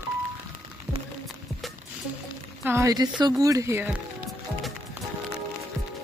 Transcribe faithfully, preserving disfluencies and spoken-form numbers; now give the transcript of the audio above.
Ah, it is so good here.